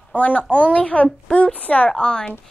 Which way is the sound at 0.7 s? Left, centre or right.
Left.